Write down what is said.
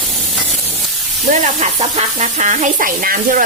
เมื่อเราผัดสักพักนะคะ ให้ใส่น้ำที่เรา